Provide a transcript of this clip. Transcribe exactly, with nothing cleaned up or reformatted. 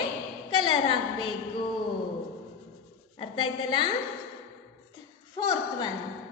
Colour ಹಾಕಬೇಕು. ಅರ್ಥ ಆಯ್ತಲ್ಲ? Fourth one.